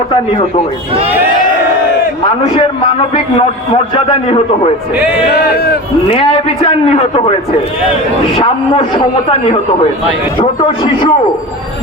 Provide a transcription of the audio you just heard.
নিহত হয়েছে, মানুষের মানবিক মর্যাদা নিহত হয়েছে, ন্যায় বিচার নিহত হয়েছে, সাম্য সমতা নিহত হয়েছে। ছোট শিশু।